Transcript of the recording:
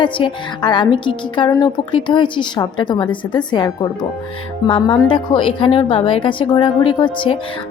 আছে আর আমি কি কি কারণে উপকৃত হয়েছি সবটা তোমাদের সাথে শেয়ার করব। মাম্মাম দেখো এখানে ওর বাবার কাছে ঘোরাঘুরি করছে।